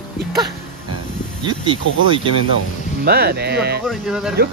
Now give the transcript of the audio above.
いっか。ユッティ心イケメンだもん。まあね。心イケメンだ。よ。